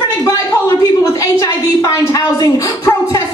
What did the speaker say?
Bipolar people with HIV find housing, protest.